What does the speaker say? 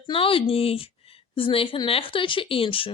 На одній з них, нехтуючи іншою.